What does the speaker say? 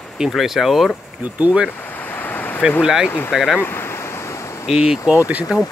Influenciador, youtuber, Facebook Live, Instagram. Y cuando te sientas un